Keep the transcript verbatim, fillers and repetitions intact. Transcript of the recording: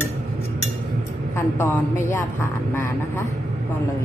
ขั้นตอนแม่ย่าผ่านมานะคะ ก็เลย